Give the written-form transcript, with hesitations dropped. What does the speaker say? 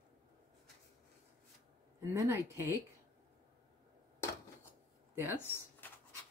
And then I take this.